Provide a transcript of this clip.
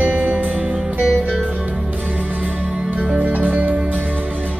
(no speech)